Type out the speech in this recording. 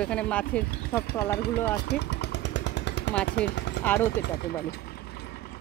এখানে মাছের সব ট্রলারগুলো আছে, মাছের আড়ত এটাকে বলে।